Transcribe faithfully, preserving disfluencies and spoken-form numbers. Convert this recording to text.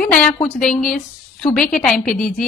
नया कुछ देंगे सुबह के टाइम पे दीजिए।